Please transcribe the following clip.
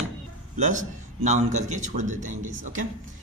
Plus noun करके छोड़ देते हैं गाइस, ओके।